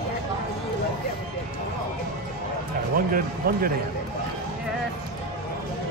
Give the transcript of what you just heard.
All right, one good hand. Yes.